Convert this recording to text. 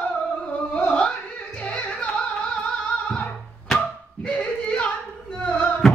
얼개를 굽히지 않는.